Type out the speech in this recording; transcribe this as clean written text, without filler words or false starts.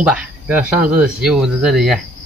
吧，这上次洗衣服在这里。